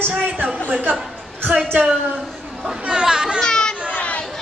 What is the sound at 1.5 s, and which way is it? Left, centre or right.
Speech, right.